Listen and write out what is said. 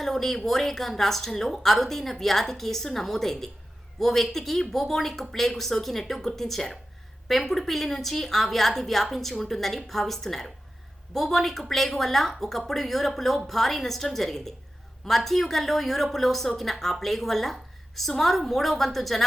లోని ఓరేగాన్ రాష్ట్రంలో అరుదైన వ్యాధి కేసు నమోదైంది. ఓ వ్యక్తికి బూబోనిక్ ప్లేగు సోకినట్టు గుర్తించారు. పెంపుడు పిల్లి నుంచి ఆ వ్యాధి వ్యాపించి ఉంటుందని భావిస్తున్నారు. బూబోనిక్ ప్లేగు వల్ల ఒకప్పుడు యూరప్లో భారీ నష్టం జరిగింది. మధ్యయుగంలో యూరప్లో సోకిన ఆ ప్లేగు వల్ల సుమారు మూడో వంతు జనాభా.